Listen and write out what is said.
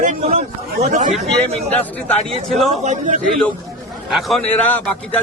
CPM industry তাড়িয়েছিল সেই লোক, এখন এরা বাকিটা।